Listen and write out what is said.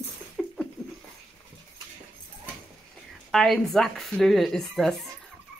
Ein Sack Flöhe ist das.